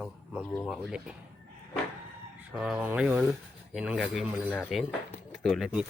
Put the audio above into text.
Mamunga uli. So ngayon, yan ang gagawin muna natin. Tulad nito.